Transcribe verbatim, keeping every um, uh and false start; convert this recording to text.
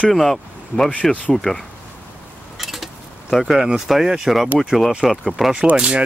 Машина вообще супер. Такая настоящая рабочая лошадка. Прошла не